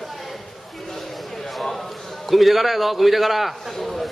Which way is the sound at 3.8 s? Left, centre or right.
Centre.